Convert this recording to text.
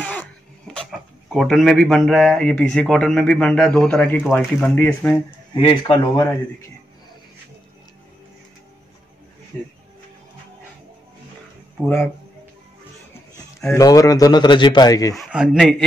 Cotton में भी बन रहा है, ये पीसी कॉटन में भी बन रहा है, दो तरह की क्वालिटी बन रही है इसमें। ये इसका लोअर है, ये देखिए, ये पूरा है। लोअर में दोनों तरह जिप आएगी। हाँ नहीं।